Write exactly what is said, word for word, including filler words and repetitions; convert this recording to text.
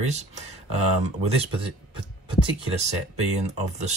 Um, with this particular set being of the